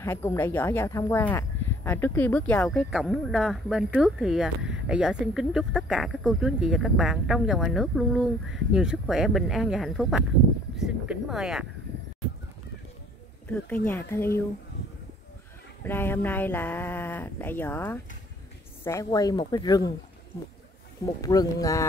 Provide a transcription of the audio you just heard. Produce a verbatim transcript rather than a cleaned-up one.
Hãy cùng Đại Võ vào tham quan ạ. À. À, trước khi bước vào cái cổng đó, bên trước thì Đại Võ xin kính chúc tất cả các cô chú anh chị và các bạn trong và ngoài nước luôn luôn nhiều sức khỏe, bình an và hạnh phúc ạ. À. Xin kính mời ạ. À. Thưa cả nhà thân yêu, đây hôm nay là Đại Võ sẽ quay một cái rừng, một, một rừng.